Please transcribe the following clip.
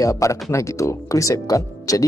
Ya pada kena gitu. Klise bukan? Jadi